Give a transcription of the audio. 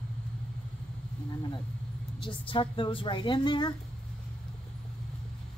And I'm going to just tuck those right in there.